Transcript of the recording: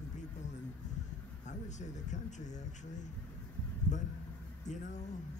People, and I would say the country, actually. But, you know,